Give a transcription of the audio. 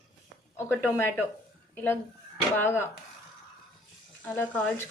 ఒక టొమాటో ఇలా బాగా అలా కాల్చు.